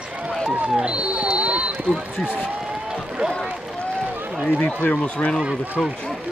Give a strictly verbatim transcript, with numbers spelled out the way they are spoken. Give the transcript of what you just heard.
Uh, oh, jeez. The A B player almost ran over the coach.